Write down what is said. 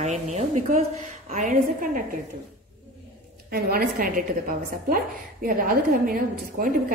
Iron nail because iron is a conductor too. And one is connected to the power supply. We have the other terminal which is going to be